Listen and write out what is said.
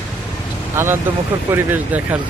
আনন্দমুখর পরিবেশ দেখার।